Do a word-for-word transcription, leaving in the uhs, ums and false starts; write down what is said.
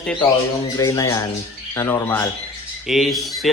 Ito, yung gray na yan, na normal, is.